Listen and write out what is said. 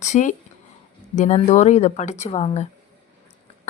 தினந்தோறும் இதை படித்து வாங்க.